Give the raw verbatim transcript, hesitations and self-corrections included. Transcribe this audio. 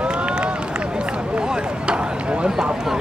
我揾爆佢。